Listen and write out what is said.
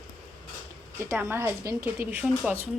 যেটা আমার হাজব্যান্ড খেতে ভীষণ পছন্দ।